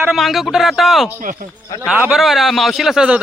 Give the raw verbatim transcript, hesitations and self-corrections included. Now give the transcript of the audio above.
अरे मांग कुठं राहता? हा बरोबर, हा, मावशीला सजवत.